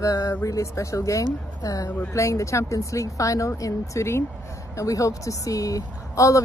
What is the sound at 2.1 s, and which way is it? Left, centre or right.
Speech, left.